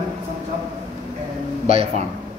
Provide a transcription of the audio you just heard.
Some job and Buy a farm.